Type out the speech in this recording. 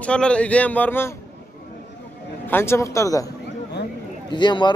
Qo'chqorlar uyda ham bormi? Qancha miqdorda? Uyda ham bormi?